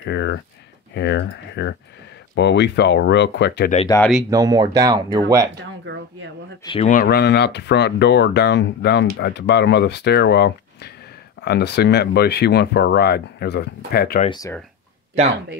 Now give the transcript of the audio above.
Here, here, here. Boy, we fell real quick today. Dottie, no more down. You're wet. Down, girl. Yeah, we'll have to. She went running out the front door down at the bottom of the stairwell on the cement, but she went for a ride. There's a patch of ice there. Down. Baby.